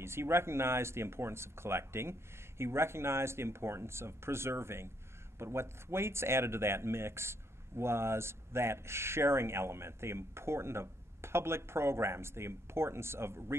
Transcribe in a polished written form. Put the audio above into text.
He recognized the importance of collecting. He recognized the importance of preserving. But what Thwaites added to that mix was that sharing element, the importance of public programs, the importance of